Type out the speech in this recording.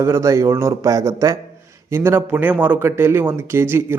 1700 ರೂಪಾಯಿ ಆಗುತ್ತೆ. ಇಂದಿನ ಪುಣೆ ಮಾರುಕಟ್ಟೆಯಲ್ಲಿ 1 ಕೆಜಿ.